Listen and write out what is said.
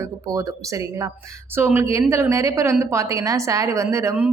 போதும், சரிங்களா? ஸோ உங்களுக்கு எந்த அளவுக்கு நிறைய பேர் வந்து பார்த்தீங்கன்னா சாரீ வந்து ரொம்ப